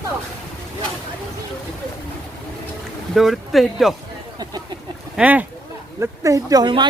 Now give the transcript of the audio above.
Doh letih doh. Letih doh.